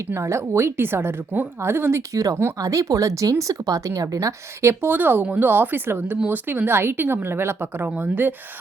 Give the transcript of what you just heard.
White disorder இருக்கும், அது வந்து க்யூர் ஆகும். அதே போல் ஜென்ஸுக்கு பார்த்தீங்க அப்படின்னா எப்போதும் அவங்க வந்து ஆஃபீஸில் வந்து மோஸ்ட்லி வந்து ஐடி கம்பெனியில் வேலை பார்க்குறவங்க வந்து